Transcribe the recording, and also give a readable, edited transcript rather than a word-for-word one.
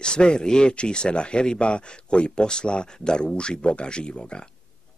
Sve riječi Senaheriba koji posla da ruži Boga živoga.